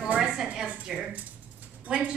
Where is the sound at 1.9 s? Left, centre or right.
Right.